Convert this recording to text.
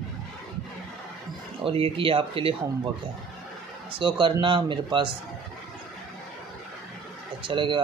और ये कि आपके लिए होमवर्क है, इसको करना मेरे पास अच्छा लगेगा।